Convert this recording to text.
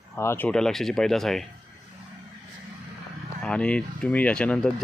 हा छोट्या लक्षाची पैदास आहे. आणि तुम्ही याच्यानंतर.